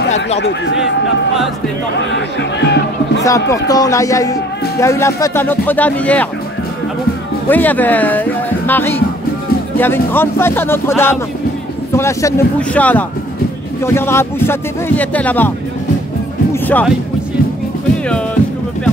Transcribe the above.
La gloire de Dieu. C'est la phrase des Templiers. C'est important, là, il y a eu la fête à Notre-Dame hier. Ah bon? Oui, il y avait Marie. Il y avait une grande fête à Notre-Dame. Ah, oui. Sur la chaîne de Boucha, là. Tu regarderas Boucha TV, il y était là-bas. Boucha. Ah, il faut essayer de contrer ce que veut faire.